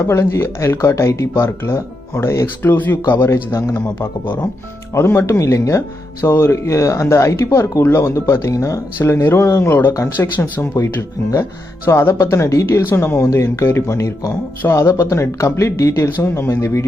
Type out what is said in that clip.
Vadapalanji ELCOT ID பார்க்கில் ஓட exclusive coverage தாங்க நம்ம பார்க்க போகிறோம். அது மட்டும் இல்லைங்க, ஸோ அந்த IT park உள்ளே வந்து பார்த்திங்கன்னா சில நிறுவனங்களோட கன்ஸ்ட்ரக்ஷன்ஸும் போயிட்டுருக்குங்க. ஸோ அதை பற்றின டீட்டெயில்ஸும் நம்ம வந்து என்கொயரி பண்ணியிருக்கோம். ஸோ அதை பற்றின கம்ப்ளீட் டீட்டெயில்ஸும் நம்ம இந்த வீடியோ.